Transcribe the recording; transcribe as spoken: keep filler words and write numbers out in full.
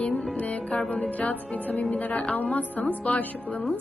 Karbonhidrat, vitamin, mineral almazsanız bağışıklığınız